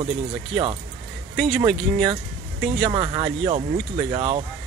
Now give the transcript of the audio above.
Modelinhos aqui, ó. Tem de manguinha, tem de amarrar ali, ó, muito legal.